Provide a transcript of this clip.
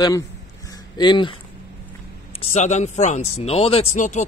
Them in southern France. No, that's not what